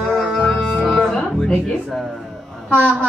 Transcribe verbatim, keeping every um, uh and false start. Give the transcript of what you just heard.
Thank you. Ha ha.